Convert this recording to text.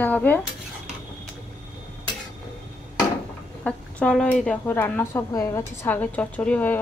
হবে। আর চলো এই দেখো রান্না সব হয়ে গেছে, শাকের চচ্চড়ি হয়ে।